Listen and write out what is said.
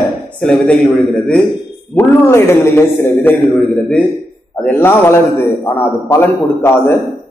சில விதைகள் விழுகிறது, முள்ளுள்ள இடங்களிலே சில விதைகள் விழுகிறது. அதெல்லாம் வளருது, ஆனா அது பலன் கொடுக்காத.